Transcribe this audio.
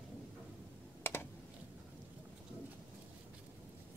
(no speech)